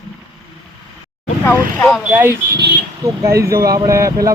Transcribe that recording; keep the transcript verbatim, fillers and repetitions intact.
Guys, તો guys, હવે આપણે પેલા.